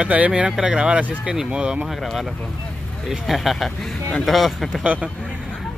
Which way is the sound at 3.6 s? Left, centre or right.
Centre.